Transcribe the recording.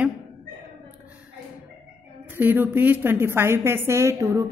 3 rupees 25 पैसे, 2।